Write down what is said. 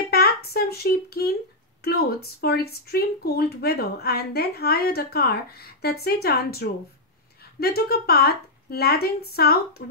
They packed some sheepskin clothes for extreme cold weather and then hired a car that Tsetan drove. They took a path leading south.